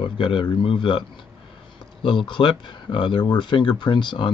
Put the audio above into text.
I've got to remove that little clip. There were fingerprints on